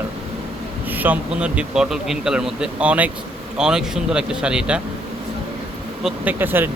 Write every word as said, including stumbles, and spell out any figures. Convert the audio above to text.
সম্পূর্ণ deep bottle green colour মধ্যে অনেক অনেক সুন্দর একটা শাড়ি এটা। প্রত্যেকটা শাড়ি।